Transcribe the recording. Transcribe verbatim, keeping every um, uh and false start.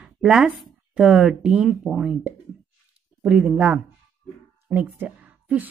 Plus thirteen point. புரியுதுங்களா? Next.